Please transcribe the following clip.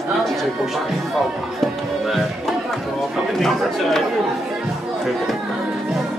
Nee.